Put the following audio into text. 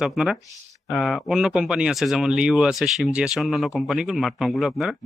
আপনারা অন্য কোম্পানি আছে, যেমন লিউ আছে, সিমজি আছে, অন্য অন্য কোম্পানিগুলো মাঠ পাম্পগুলো আপনারা।